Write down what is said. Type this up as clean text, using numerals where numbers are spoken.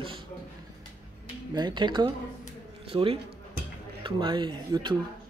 May I take a sorry to my YouTube?